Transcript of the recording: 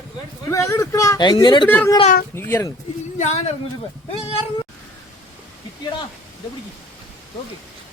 വേഗം എടുക്കടാ. എങ്ങനെ എടുക്കും? ഇറങ്ങടാ. നീ ഇറങ്ങ്. ഞാൻ ഇറങ്ങൂല. കിട്ടിയടാ, ഇതാ പിടിക്ക്. നോക്ക്.